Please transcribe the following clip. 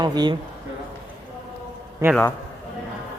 น้องฟิล์ม เนี่ยเหรอ